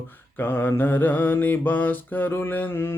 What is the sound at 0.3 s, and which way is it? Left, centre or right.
Mantra, left.